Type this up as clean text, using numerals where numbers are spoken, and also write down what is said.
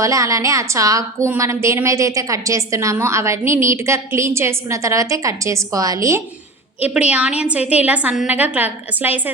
అలానే ఆ చాకు మనం దేని మీద అయితే కట్ చేస్తున్నామో అవన్నీ నీట్గా క్లీన్ చేసుకున్న తర్వాతే కట్ చేసుకోవాలి. ఇప్పుడు ఈ ఆనియన్స్ అయితే ఇలా సన్నగా స్లైసెస్.